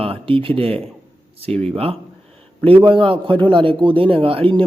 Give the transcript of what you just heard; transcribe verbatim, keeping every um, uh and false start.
တီးဖြစ်တဲ့ series ပါ။ Playboy ကခွဲထွက်လာတဲ့ကိုသိန်းတန်ကအဲ့ဒီနှစ်။